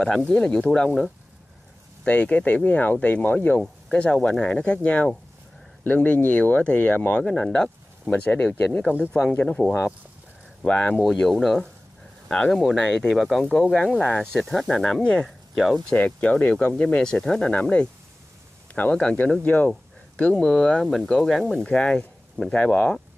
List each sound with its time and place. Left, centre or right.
0.3 s speech: centre
2.0 s speech: centre
7.2 s speech: centre
8.3 s speech: centre
10.6 s speech: centre
11.1 s speech: centre
15.9 s speech: centre
19.7 s a sound: centre
20.8 s speech: centre